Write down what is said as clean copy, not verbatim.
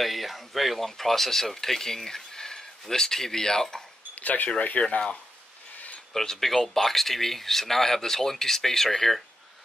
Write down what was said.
A very long process of taking this TV out. It's actually right here now, but it's a big old box TV. So now I have this whole empty space right here.